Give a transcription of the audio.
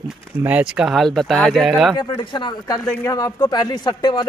Match का हाल बताया जाएगा। प्रेडिक्शन कल देंगे हम आपको, पहली सट्टे वाले।